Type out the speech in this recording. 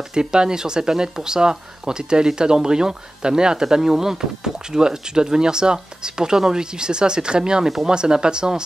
T'es pas né sur cette planète pour ça. Quand t'étais à l'état d'embryon, ta mère t'a pas mis au monde pour que tu dois devenir ça. Si pour toi l'objectif c'est ça, c'est très bien, mais pour moi ça n'a pas de sens.